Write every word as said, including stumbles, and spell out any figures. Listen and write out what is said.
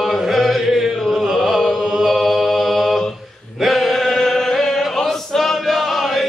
Illallah. Ne ostavljaj.